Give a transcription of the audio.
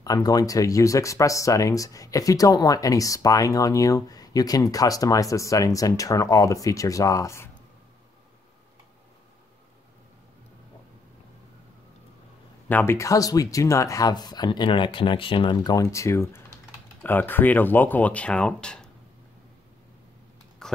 I'm going to use Express Settings. If you don't want any spying on you, you can customize the settings and turn all the features off. Now, because we do not have an internet connection, I'm going to create a local account.